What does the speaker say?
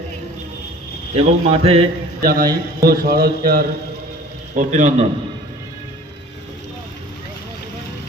এবং মাঠে জানাই শারদীয়ার অভিনন্দন।